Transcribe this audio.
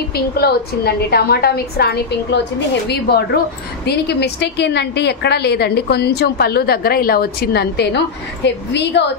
Pink లో వచ్చిందండి, tomato mix రాణి pink లో వచ్చింది, హెవీ బార్డర్. దీనికి మిస్టేక్ ఏంటంటే ఎక్కడా లేదండి, కొంచెం పళ్ళు దగ్గర ఇలా వచ్చింది అంతేను. హెవీగా.